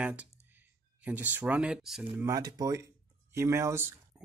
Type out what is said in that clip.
You can just run it, send multiple emails.